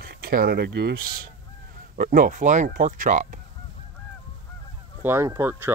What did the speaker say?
Canada goose. Or, no, flying porkchop. Flying pork chop.